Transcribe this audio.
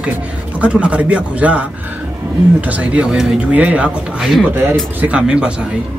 Wakati unakaribia kuzaa, mimi utasaidia wewe juu yeye hayuko tayari kushika mimba saa hii.